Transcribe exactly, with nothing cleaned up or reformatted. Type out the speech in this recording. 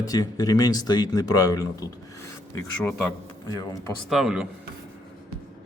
Ремень стоїть неправильно тут. Якщо так я вам поставлю.